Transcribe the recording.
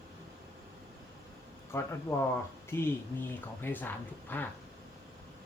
God of War ที่มีของ PS3 ทุกภาค